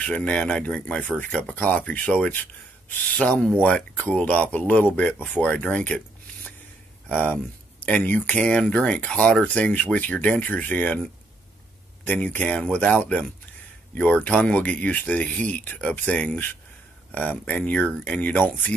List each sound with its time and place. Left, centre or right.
0.0 s speech: left
4.2 s speech: left
8.4 s speech: left
12.0 s speech: left
18.3 s speech: left